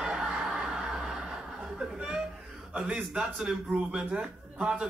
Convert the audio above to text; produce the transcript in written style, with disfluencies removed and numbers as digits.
At least that's an improvement, eh? Part of